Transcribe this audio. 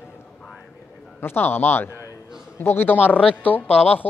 No está nada mal. Un poquito más recto para abajo.